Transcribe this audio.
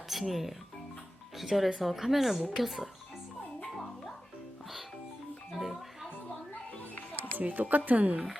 아침이에요. 기절해서 카메라를 못 켰어요. 근데 지금 똑같은.